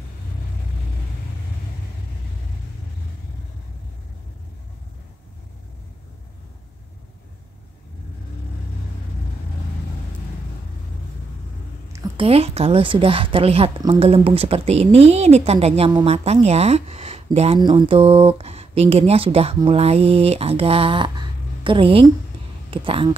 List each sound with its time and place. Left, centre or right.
11.9 s a woman's voice: centre